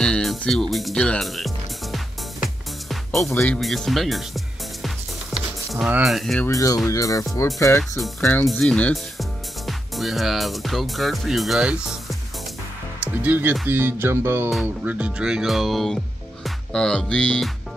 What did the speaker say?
And see what we can get out of it. Hopefully we get some bangers. Alright, here we go. We got our 4 packs of Crown Zenith. We have a code card for you guys. We do get the Jumbo Regidrago V.